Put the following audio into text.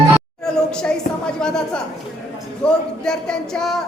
लोकशाही समाजवादाचा जो विद्यार्थ्यांच्या.